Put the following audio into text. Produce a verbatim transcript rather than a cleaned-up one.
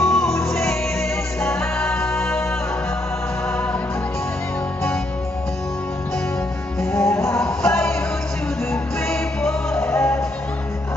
Take this life. Yeah, I fight you to the grave forever.